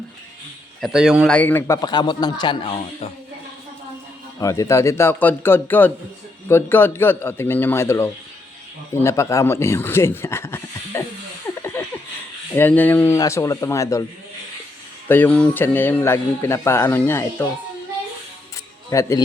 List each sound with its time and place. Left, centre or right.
0.8 s speech: centre
1.4 s a man's voice: centre
4.4 s a man's voice: centre
11.6 s a sound: centre
12.5 s a man's voice: centre
15.0 s a man's voice: centre
18.9 s a man's voice: centre